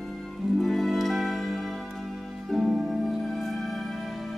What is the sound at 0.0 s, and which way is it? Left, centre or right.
Music, centre.